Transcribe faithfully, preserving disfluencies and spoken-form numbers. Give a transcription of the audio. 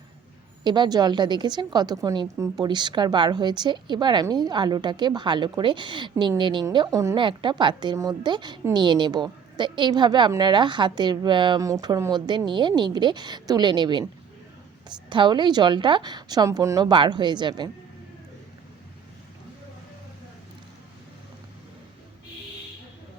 এবার জলটা দেখেছেন কতক্ষণই পরিষ্কার বার হয়েছে। এবার আমি আলুটাকে ভালো করে নিংড়ে নিংড়ে অন্য একটা পাত্রের মধ্যে নিয়ে নেব। তো এইভাবে আপনারা হাতের মুঠোর মধ্যে নিয়ে নিংড়ে তুলে নেবেন, তাহলেই জলটা সম্পূর্ণ বার হয়ে যাবে।